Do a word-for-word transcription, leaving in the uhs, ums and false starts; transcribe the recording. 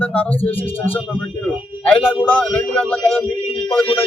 Arrest చేసి station లో పెట్టారు. అయినా కూడా రెండు గంటలకు అయ్యే మీటింగ్ ఇప్పుడు కూడా.